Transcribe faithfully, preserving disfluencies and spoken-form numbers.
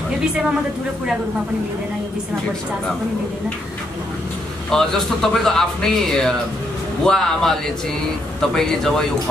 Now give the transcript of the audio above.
यो विषयमा म त ठुलो कुराको रूपमा पनि लिँदैन, यो विषयमा बढी चासो पनि लिँदैन। जस्तो तपाईँको आफ्नै बुवा आमाले चाहिँ तपाईँले जब यो।